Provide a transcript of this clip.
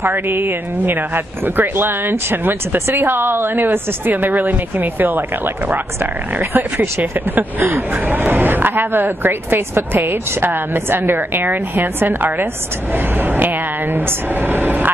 Party and, you know, had a great lunch and went to the city hall, and it was just, you know, they're really making me feel like a rock star, and I really appreciate it. I have a great Facebook page. It's under Erin Hanson Artist, and